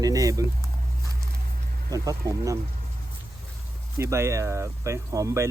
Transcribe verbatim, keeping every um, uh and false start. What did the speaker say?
แน่ๆเบิ่ง ต้นผักหอมนำ นี่ใบเอ่อใบหอมใบ